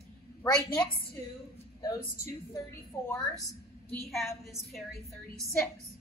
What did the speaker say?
Right next to those two 34s, we have this Perry 36.